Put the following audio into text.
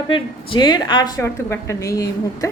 জের আর সে অর্থে খুব একটা নেই এই মুহূর্তে।